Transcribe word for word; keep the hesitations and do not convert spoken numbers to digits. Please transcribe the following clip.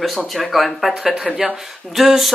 Me sentirais quand même pas très très bien de